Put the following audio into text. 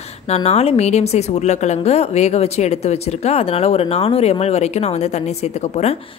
நான் 4 medium size உருளைக்கிழங்கு வேக வச்சு எடுத்து வச்சுருக்கேன். அதனால் ஒரு 400 ml வரைக்கும் நான் வந்து தண்ணி சேர்த்துக்க போகிறேன்.